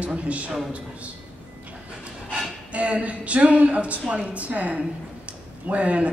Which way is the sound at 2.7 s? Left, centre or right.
Right.